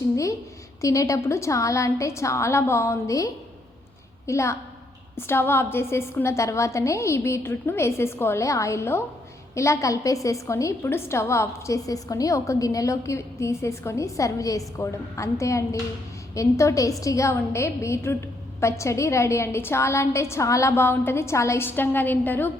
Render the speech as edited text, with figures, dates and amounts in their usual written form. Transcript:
తినేటప్పుడు చాలా అంటే చాలా బాగుంది. ఇలా స్టవ్ ఆఫ్ చేసేసుకున్న తర్వాతనే ఈ బీట్రూట్ను వేసేసుకోవాలి ఆయిల్లో. ఇలా కలిపేసేసుకొని ఇప్పుడు స్టవ్ ఆఫ్ చేసేసుకొని ఒక గిన్నెలోకి తీసేసుకొని సర్వ్ చేసుకోవడం అంతే అండి. ఎంతో టేస్టీగా ఉండే బీట్రూట్ పచ్చడి రెడీ అండి. చాలా అంటే చాలా బాగుంటుంది, చాలా ఇష్టంగా తింటారు.